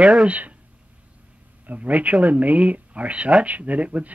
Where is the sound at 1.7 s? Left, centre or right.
Right.